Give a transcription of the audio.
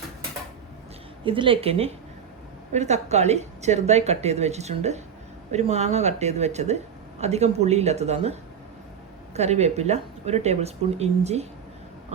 ഇതിലേക്കിനി ഒരു തക്കാളി ചെറുതായി കട്ട് ചെയ്ത് വെച്ചിട്ടുണ്ട്. ഒരു മാങ്ങ കട്ട് ചെയ്ത് വെച്ചത്, അധികം പുളിയില്ലാത്തതാണ്. കറിവേപ്പില, 1 ടേബിൾ സ്പൂൺ ഇഞ്ചി,